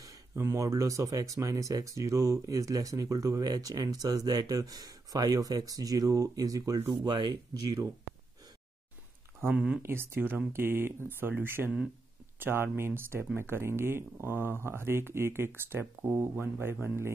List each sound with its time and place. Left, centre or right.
0.4 s speech: right
7.1 s speech: right
9.5 s speech: centre
9.8 s speech: right